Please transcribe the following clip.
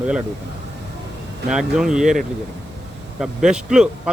వేలు అడుగుతున్నారు. మ్యాక్సిమం ఏ రేట్లు జరిగింది. ఇక బెస్ట్లు.